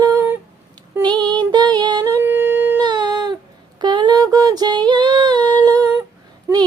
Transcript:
నీ దయనున్న కలుగు జయాలు.